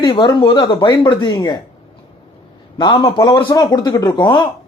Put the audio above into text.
வரும்போது அதை பயன்படுத்திங்க. நாம பல வருஷமா கொடுத்துக்கிட்டு இருக்கோம்.